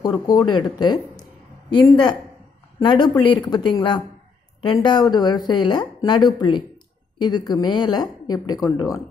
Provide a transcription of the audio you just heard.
ஒரு கோடு எடுத்து இந்த நடுப்புள்ளி இருக்குது பார்த்தீங்களா, ரெண்டாவது வரிசையில் நடுப்புள்ளி, இதுக்கு மேலே எப்படி கொண்டு வரணும்.